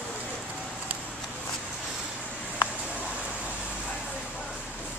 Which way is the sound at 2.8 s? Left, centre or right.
Right.